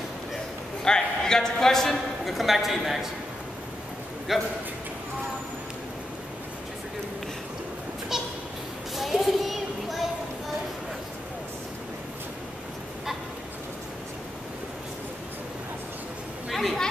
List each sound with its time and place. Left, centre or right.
0.8 s a man's voice: centre
4.3 s a man's voice: centre
8.1 s a sound: centre
16.5 s chatter: centre